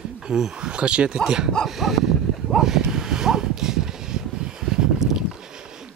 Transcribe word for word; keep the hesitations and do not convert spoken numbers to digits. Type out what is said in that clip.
Ừ, có chuyện thì tiền.